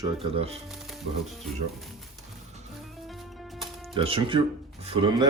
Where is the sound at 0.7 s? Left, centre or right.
Centre.